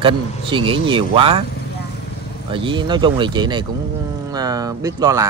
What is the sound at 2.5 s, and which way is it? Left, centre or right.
Speech, centre.